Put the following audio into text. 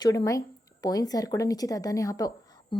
చూడమ్మాయి, పోయినసారి కూడా నిశ్చితార్థాన్ని ఆపావు.